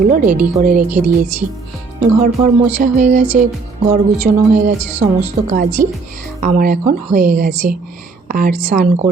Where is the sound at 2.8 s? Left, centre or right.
Right.